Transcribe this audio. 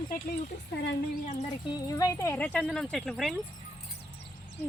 చెట్లు చూపిస్తానండి మీ అందరికీ. ఇవైతే ఎర్రచందనం చెట్లు ఫ్రెండ్స్.